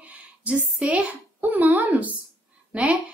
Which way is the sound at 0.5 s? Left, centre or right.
Centre.